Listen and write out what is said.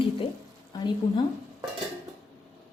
घेते आणि पुन्हा.